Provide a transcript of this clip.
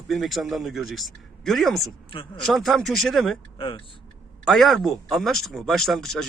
Benim ekrandan da göreceksin. Görüyor musun? Şu an tam köşede mi? Evet. Ayar bu. Anlaştık mı? Başlangıç.